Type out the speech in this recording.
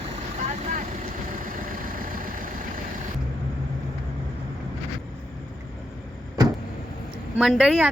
मंडळी.